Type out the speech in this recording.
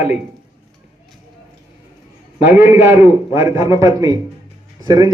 నవీన్ గారు వారి ధర్మపత్ని. చిరంజీవి.